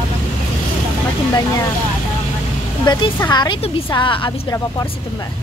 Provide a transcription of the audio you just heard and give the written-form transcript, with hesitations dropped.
Makin banyak. Berarti sehari tuh bisa habis berapa porsi tuh, Mbak?